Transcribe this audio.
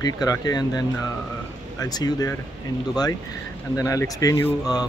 Complete करा के and then I see you there in Dubai and then I explain you.